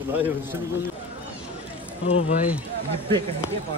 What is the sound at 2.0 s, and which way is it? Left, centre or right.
Speech, centre.